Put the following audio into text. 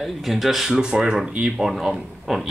You can just look for it on